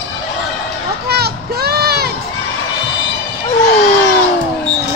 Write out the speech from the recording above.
Help, help. Good. Ooh.